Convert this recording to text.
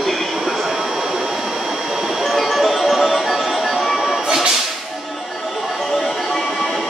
注意ください。